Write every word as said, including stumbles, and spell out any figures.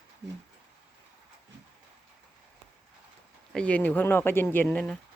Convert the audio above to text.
ถ้ายืนอยู่ข้างนอกก็เย็นๆด้วยนะ